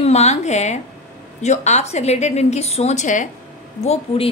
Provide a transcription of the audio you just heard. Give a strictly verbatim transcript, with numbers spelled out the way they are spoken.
मांग है, जो आपसे रिलेटेड इनकी सोच है, वो पूरी।